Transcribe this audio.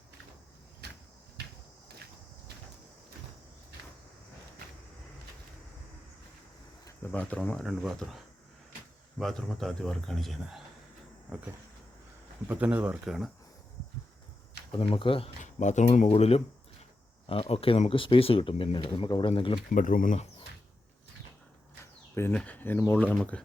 Bathroom, രണ്ട് bathroom താത്തി വർക്കാണ് ചെയ്യുന്നത്. ഓക്കെ, ഇപ്പം തന്നെ അത് വർക്കാണ്. അപ്പോൾ നമുക്ക് ബാത്റൂമിന് മുകളിലും ഒക്കെ നമുക്ക് സ്പേസ് കിട്ടും. പിന്നീട് നമുക്ക് അവിടെ എന്തെങ്കിലും ബെഡ്റൂമെന്നോ പിന്നെ ഇതിന് മുകളിൽ നമുക്ക്.